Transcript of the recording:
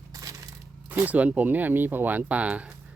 ที่สวนผมเนี่ยมีผักหวานป่า